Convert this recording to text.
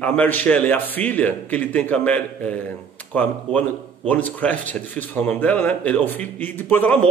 A Mary Shelley é a filha que ele tem com a Wollstonecraft, é difícil falar o nome dela, né? Ele é o filho, e depois ela morre.